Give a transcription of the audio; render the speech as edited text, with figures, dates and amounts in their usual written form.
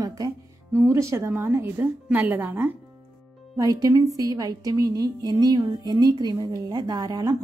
ഒക്കെ 100% ഇത് നല്ലതാണ്. Vitamin C, vitamin E എന്നീ ക്രീമുകളിലെ ധാരാളം.